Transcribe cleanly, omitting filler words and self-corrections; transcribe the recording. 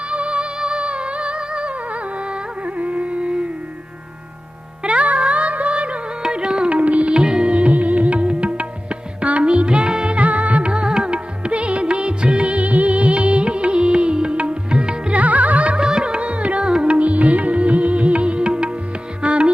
রামধনু রং নিয়ে আমি খেলা ঘর বেঁধেছি, রামধনু রং নিয়ে আমি।